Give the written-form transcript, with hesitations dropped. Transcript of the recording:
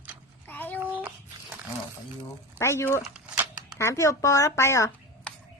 ไปอยู่ อ๋อไปอยู่ ไปอยู่ ถามพี่โอปอแล้วไปเหรอ